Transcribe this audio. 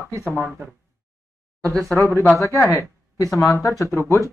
आपकी समांतर होती है। सबसे सरल परिभाषा क्या है कि समांतर चतुर्भुज।